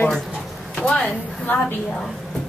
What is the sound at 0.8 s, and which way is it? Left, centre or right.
Speech, centre.